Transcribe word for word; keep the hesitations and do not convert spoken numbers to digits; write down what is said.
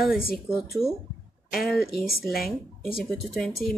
L is equal to, L is length, is equal to twenty.